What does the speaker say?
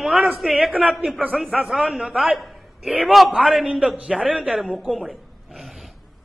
માણસને એકનાથની પ્રશંસા સહન ન થાય એવો ભારે નિંદક જ્યારે ને ત્યારે મોકો મળે.